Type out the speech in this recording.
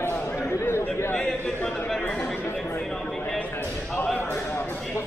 It may have been one of the better exchanges I've seen all weekend. However,